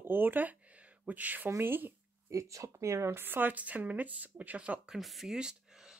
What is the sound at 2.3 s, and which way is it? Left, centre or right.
Speech, right.